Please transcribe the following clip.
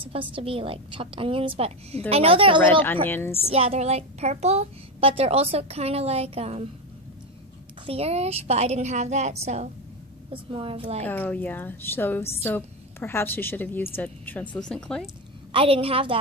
Supposed to be like chopped onions, but I know they're like the red a little onions. Yeah, they're like purple, but they're also kind of like clearish, but I didn't have that, so it was more of like... Oh yeah, so perhaps you should have used a translucent clay? I didn't have that.